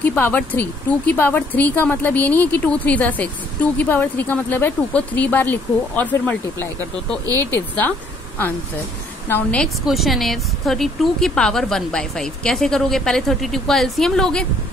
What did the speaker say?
की पावर 3, 2 की पावर 3 का मतलब ये नहीं है कि 2 3 6, 2 की पावर 3 का मतलब है 2 को 3 बार लिखो और फिर मल्टीप्लाई कर दो, तो 8 is the answer. Now next question is 32 की पावर 1/5। कैसे करोगे? पहले 32 का एलसीएम लोगे।